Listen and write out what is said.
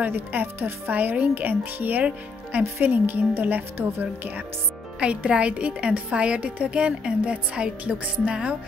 It after firing, and here I'm filling in the leftover gaps. I dried it and fired it again, and that's how it looks now.